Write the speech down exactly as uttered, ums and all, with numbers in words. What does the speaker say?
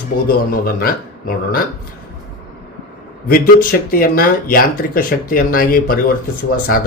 ಅನ್ನೋದನ್ನು ನೋಡೋಣ. ವಿದ್ಯುತ್ ಶಕ್ತಿಯನ್ನು ಯಾಂತ್ರಿಕ ಶಕ್ತಿಯನ್ನಾಗಿ ಪರಿವರ್ತಿಸುವ ಸಾಧನ.